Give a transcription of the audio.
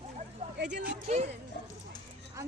এই যে লক্ষ্মী।